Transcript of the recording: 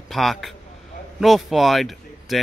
Park, North Ryde,